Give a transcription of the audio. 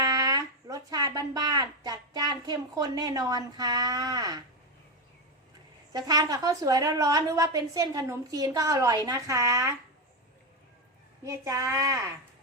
รสชาติบ้านๆจัดจ้านเข้มข้นแน่นอนค่ะ จะทานกับข้าวสวยร้อนๆหรือว่าเป็นเส้นขนมจีนก็อร่อยนะคะ เนี่ยจ้า